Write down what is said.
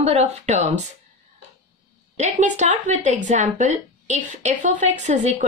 Number of terms. Let me start with example. If f of x is equal